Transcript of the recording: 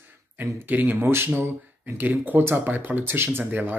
and getting emotional and getting caught up by politicians and their lies.